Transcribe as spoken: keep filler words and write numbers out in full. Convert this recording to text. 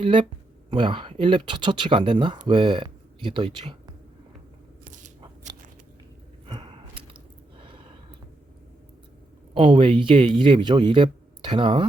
일 렙 뭐야, 일 렙 첫 처치가 안 됐나? 왜 이게 떠있지? 어, 왜 이게 이 렙이죠? 이 렙 되나?